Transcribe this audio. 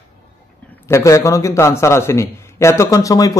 দেখো এখনো কিন্তু আনসার আসেনি। এতক্ষণ সময়।